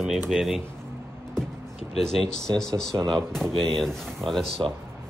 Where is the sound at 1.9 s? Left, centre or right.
Centre.